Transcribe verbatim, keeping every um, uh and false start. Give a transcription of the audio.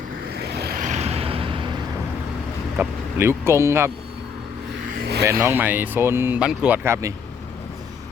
กับหลิวกงครับ แบรนด์น้องใหม่โซนบ้านกรวดครับนี่